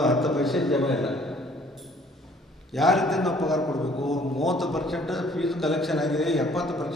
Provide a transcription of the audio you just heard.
10 ಪೈಸೆ ಜಮಾ ಇಲ್ಲ. ಯಾವ ರೀತಿ ನಾವು ಪಗಾರ ಕೊಡಬೇಕು? 30% ಫೀಸ್ ಕಲೆಕ್ಷನ್ ಆಗಿದೆ, 70%.